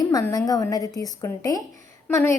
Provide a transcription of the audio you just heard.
మందంగా ఉన్నది తీసుకుంటే మనం.